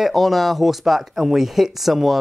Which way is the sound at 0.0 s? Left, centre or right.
Centre.